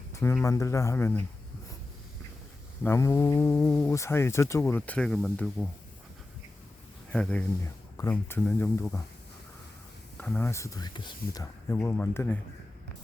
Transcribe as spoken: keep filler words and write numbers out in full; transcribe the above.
두 면 만들라 하면은 나무 사이 저쪽으로 트랙을 만들고 해야 되겠네요. 그럼 두 면 정도가 가능할 수도 있겠습니다. 뭐 만드네.